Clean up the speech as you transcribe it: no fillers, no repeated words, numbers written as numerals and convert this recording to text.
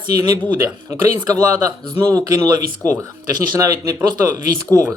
Не буде. Українська влада знову кинула військових. Точніше, навіть не просто військових.